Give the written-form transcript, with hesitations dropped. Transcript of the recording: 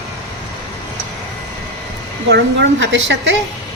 গরম গরম ভাতের সাথে।